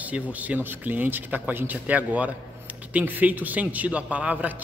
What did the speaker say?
Você, nosso cliente que está com a gente até agora, que tem feito sentido a palavra.